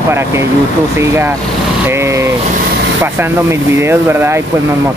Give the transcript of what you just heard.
Para que YouTube siga pasando mis videos, ¿verdad? Y pues nos